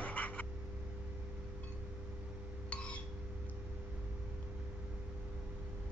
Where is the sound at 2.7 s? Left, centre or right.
Centre.